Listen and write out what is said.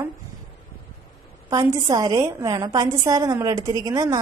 പഞ്ചസാരയും വേണം. പഞ്ചസാര നമ്മൾ എടുത്തിരിക്കുന്നത്